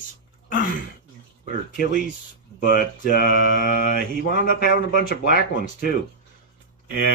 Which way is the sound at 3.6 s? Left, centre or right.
Left.